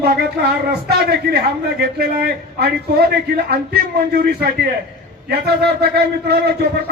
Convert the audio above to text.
भागातला हा रस्ता देखील हमना घेतलेला आहे आणि तो देखील अंतिम मंजुरीसाठी आहे. याचाच अर्थ काय मित्रांनो, जोपर्यंत